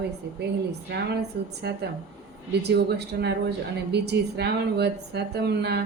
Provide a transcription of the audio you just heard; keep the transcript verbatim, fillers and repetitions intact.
છે. પહેલી શ્રાવણ સુદ સાતમ બીજી ઓગસ્ટના રોજ અને બીજી શ્રાવણ વદ સાતમના.